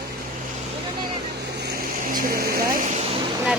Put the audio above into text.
చూడండి గాయ్స్.